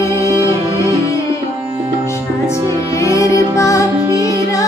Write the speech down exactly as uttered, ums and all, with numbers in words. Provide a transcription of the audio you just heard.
সাঁঝের পাখিরা।